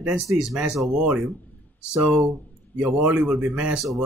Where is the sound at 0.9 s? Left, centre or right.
Centre.